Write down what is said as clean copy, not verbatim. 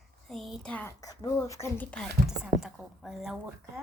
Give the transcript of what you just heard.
I tak, było w Candy Parku, dostałam taką laurkę.